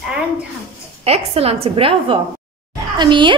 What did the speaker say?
And hat. Excellent, برافو. أمير.